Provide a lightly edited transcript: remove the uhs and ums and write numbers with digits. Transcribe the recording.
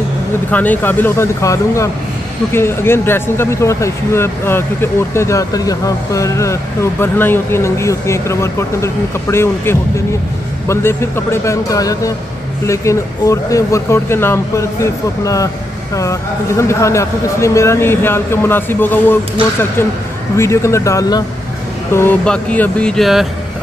दिखाने के काबिल होता दिखा दूँगा, क्योंकि अगेन ड्रेसिंग का भी थोड़ा सा इशू है, क्योंकि औरतें ज़्यादातर यहाँ पर बरहना ही होती हैं, नंगी होती हैं। वर्कआउट के अंदर कपड़े उनके होते नहीं हैं, बंदे फिर कपड़े पहन के आ जाते हैं, लेकिन औरतें वर्कआउट के नाम पर सिर्फ अपना जिस्म दिखाने आती हैं। तो इसलिए मेरा नहीं ख्याल कि मुनासिब होगा वो सेक्शन वीडियो के अंदर डालना। तो बाकी अभी जो है।